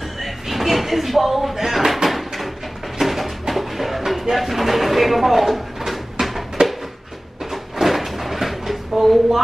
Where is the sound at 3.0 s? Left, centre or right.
Centre.